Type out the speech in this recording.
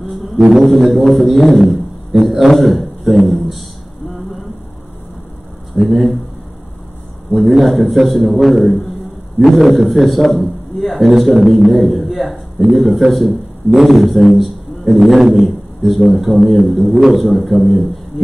We've opened the door for the enemy and other things. Amen. When you're not confessing the word, you're going to confess something, and it's going to be negative. And you're confessing negative things, and the enemy is going to come in. The world's going to come in.